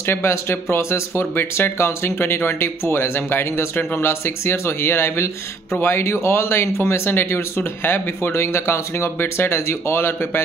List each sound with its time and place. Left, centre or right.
0.0 s speech: left
1.3 s speech: left